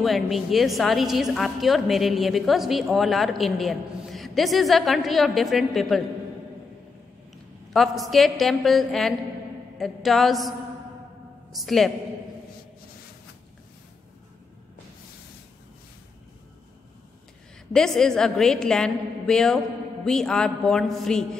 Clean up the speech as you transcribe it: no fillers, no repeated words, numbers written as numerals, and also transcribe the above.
And me. ये सारी चीज़ आपकी और मेरे लिए, because we all are Indian. This is a country of different people, of sacred temple and Tao's sleep. This is a great land where we are born free.